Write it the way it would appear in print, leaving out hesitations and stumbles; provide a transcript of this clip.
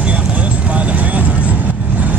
List by the Panthers.